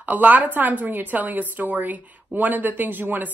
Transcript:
A lot of times when you're telling a story, one of the things you want to